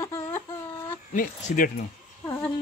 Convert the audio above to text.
नी, सीधे बैठनो।